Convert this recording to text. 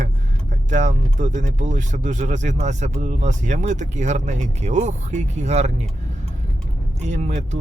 Хоча тут і не вийде дуже розігнатися, бо тут у нас ями такі гарненькі. Ух, які гарні. І ми тут.